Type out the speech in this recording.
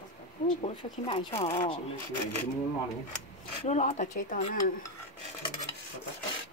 Ub, kuv tshuav khib npam tso. Lub los tom tsev tos na.